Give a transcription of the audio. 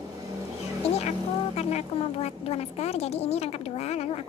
Ini aku karena aku mau buat dua masker, jadi ini rangkap dua, lalu aku